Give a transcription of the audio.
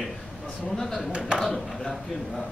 その中でも中の油っていうのが。